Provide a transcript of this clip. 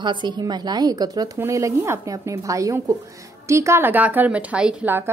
से ही महिलाएं एकत्रित होने लगी, अपने अपने भाइयों को टीका लगाकर मिठाई खिलाकर।